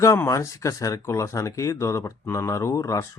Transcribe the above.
మానసిక శారీరక ఉల్లాసానికి దోహదపడుతుందన్నారు రాష్ట్ర.